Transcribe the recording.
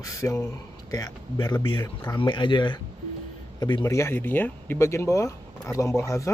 Yang kayak biar lebih rame aja, lebih meriah jadinya. Di bagian bawah ada tombol hazard.